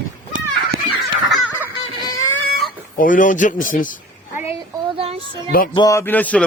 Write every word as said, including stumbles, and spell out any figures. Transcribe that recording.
Oyun oynayacak mısınız? Hani oradan şöyle. Bak bu abine söyle.